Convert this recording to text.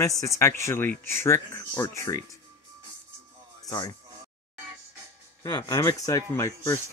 It's actually trick or treat. Sorry. Yeah, I'm excited for my first